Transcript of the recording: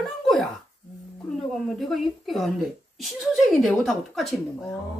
거야. 그런데 가면 내가 입게 하는데 신 선생이 내 옷하고 똑같이 입는 거야.